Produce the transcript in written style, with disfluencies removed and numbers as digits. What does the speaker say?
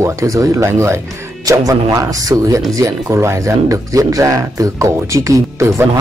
Của thế giới loài người. Trong văn hóa, sự hiện diện của loài rắn được diễn ra từ cổ chí kim, từ văn hóa.